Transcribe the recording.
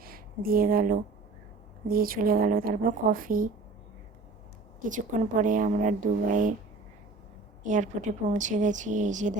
দিয়ে গেল, দিয়ে চলে গেল। তারপর কফি। কিছুক্ষণ পরে আমরা দুবাইয়ের এয়ারপোর্টে পৌঁছে গেছি। এই যে।